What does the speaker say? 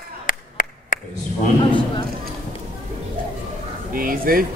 Face front. Easy.